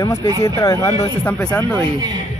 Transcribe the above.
Tenemos que seguir trabajando, esto está empezando y